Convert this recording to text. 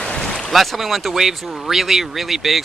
Last time we went, the waves were really, really big.